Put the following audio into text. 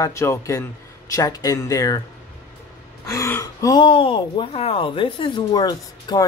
Not joking. Check in there. Oh, wow. This is worth